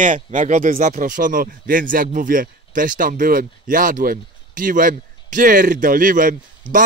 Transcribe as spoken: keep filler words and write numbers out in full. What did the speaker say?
Na gody zaproszono, więc jak mówię, też tam byłem, jadłem, piłem, pierdoliłem.